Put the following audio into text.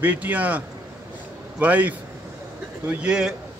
बेटियां, वाइफ, तो ये।